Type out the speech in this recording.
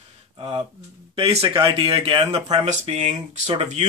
Basic idea again, the premise being sort of